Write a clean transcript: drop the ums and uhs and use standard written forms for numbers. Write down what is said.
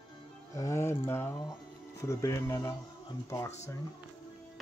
And now for the Bayonetta unboxing.